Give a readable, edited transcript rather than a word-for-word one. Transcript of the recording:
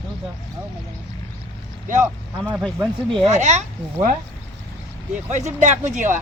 શું છે? બેહો. અમારા ભાઈ બનશે બે. અરે? ઉભા. દેખોય છે ડાકુ જેવા.